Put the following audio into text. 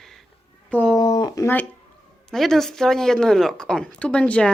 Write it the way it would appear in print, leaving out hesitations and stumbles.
Na jednej stronie jeden rok. O, tu będzie.